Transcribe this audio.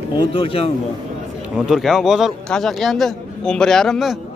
14 kami bor. 14 kami. Bozor qancha qilgandi? 11,5 mi?